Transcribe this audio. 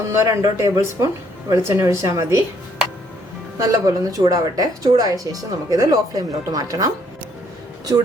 1-2 table spoon വെളിച്ചെണ്ണ ഒഴിച്ചാൽ മതി. നല്ലപോലെ ഒന്ന് ചൂടാവട്ടെ. ചൂടായ ശേഷം നമുക്കിത് ലോ ഫ്ലെയിമിലോട്ട് മാറ്റണം.